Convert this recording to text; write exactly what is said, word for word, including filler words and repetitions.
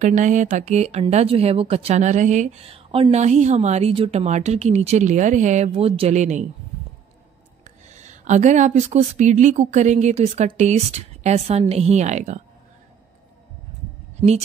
करना है ताकि अंडा जो है वो कच्चा ना रहे और ना ही हमारी जो टमाटर की नीचे लेयर है वो जले नहीं। अगर आप इसको स्पीडली कुक करेंगे तो इसका टेस्ट ऐसा नहीं आएगा। नीचे।